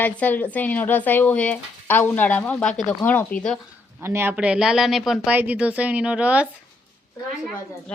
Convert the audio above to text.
આજ શેરડીનો રસ આવ્યો છે આ ઉનાળામાં, બાકી તો ઘણો પીધો. અને આપણે લાલાને પણ પાઈ દીધો શેરડીનો રસ.